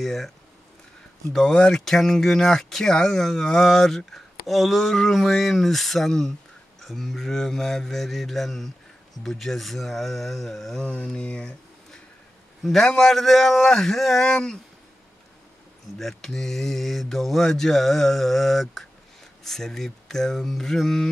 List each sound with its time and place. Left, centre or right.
0.0 s speech: centre
1.3 s speech: centre
11.1 s a sound: centre
12.8 s speech: centre
16.0 s speech: centre